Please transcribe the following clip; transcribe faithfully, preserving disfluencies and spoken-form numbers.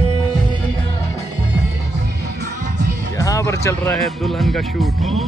यहाँ पर चल रहा है दुल्हन का शूट।